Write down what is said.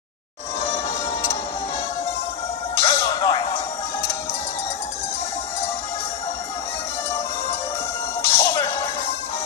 Meta Knight. Sonic.